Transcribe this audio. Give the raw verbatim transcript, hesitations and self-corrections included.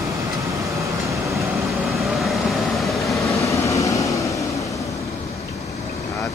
At